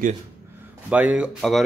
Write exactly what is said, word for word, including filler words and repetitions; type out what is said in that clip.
के भाई अगर।